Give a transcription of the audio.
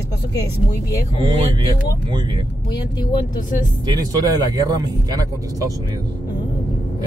Esposo que es muy viejo, muy antiguo. Viejo, muy viejo. Muy antiguo, entonces. Tiene historia de la guerra mexicana contra Estados Unidos.